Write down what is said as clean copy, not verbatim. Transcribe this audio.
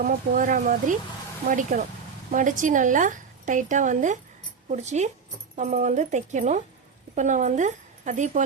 போகிற மாதிரி மடிக்கணும். மடித்து நல்லா டைட்டாக வந்து பிடிச்சி நம்ம வந்து தைக்கணும். இப்போ நான் வந்து அதே போல்.